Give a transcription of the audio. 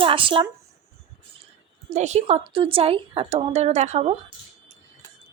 আসলাম, দেখি কতদূর যাই আর তোমাদেরও দেখাবো।